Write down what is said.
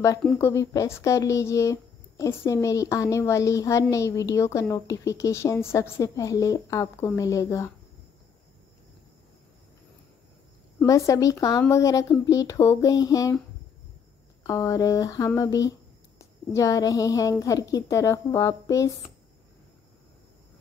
Button को भी press कर लीजिए, इससे मेरी आने वाली हर नई वीडियो का नोटिफिकेशन सबसे पहले आपको मिलेगा। बस अभी काम वगैरह कंप्लीट हो गए हैं और हम अभी जा रहे हैं घर की तरफ वापस।